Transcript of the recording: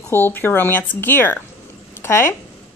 Cool Pure Romance gear. Okay?